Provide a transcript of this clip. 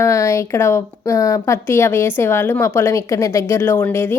ఇక్కడ పత్తి అవి వేసేవాళ్ళు. మా పొలం ఇక్కడనే దగ్గరలో ఉండేది.